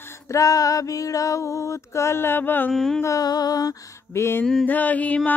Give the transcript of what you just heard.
Dravid Utkal Banga Vindhya.